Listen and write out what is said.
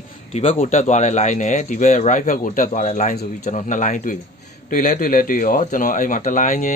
ဒီဘက်ကိုတက်သွားတဲ့ line နဲ့ဒီဘက် right ဘက်ကိုတက်သွားတဲ့ line ဆိုပြီးကျွန်တော်နှစ် line တွေ့တယ်။တွေ့လဲတွေ့လဲတွေ့ရောကျွန်တော်အဲ့မှာတစ် line ချင်း။